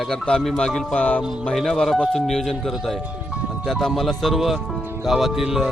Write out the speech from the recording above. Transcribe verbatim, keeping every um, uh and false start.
त्याकरता आम्ही मागील पा महिन्याभरापासून नियोजन करत आहे आणि त्यात आम्हाला सर्व गावातील.